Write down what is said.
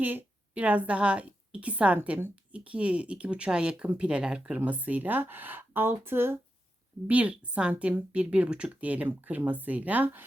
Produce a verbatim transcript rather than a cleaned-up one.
Biraz daha iki santim, iki, iki buçuğa yakın pileler kırmasıyla, altı bir santim, bir, bir buçuk diyelim kırmasıyla.